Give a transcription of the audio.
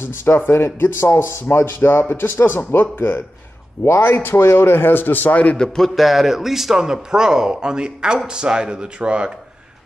And stuff in it, gets all smudged up. It just doesn't look good. Why Toyota has decided to put that, at least on the Pro, on the outside of the truck,